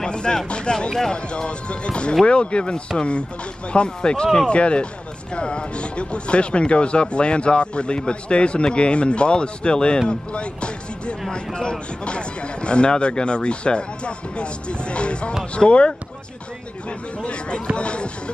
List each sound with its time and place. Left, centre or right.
0.0 s speech: left
17.2 s speech: left